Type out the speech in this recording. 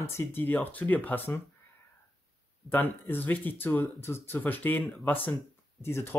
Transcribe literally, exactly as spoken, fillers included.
Anzieht, die dir auch zu dir passen, dann ist es wichtig zu, zu, zu verstehen, was sind diese Träume.